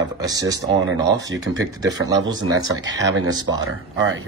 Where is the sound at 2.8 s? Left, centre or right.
Right.